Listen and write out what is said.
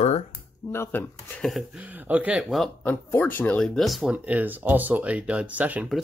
Nothing. Okay, well, unfortunately, this one is also a dud session, but it's